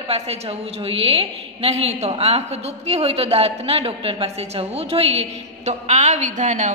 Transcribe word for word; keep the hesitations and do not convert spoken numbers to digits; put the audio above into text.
પાસે જવું જોઈએ નહીં. તો આંખ દુખતી હોય તો દાંતના ડૉક્ટર પાસે જવું જોઈએ. તો આ વિધાન.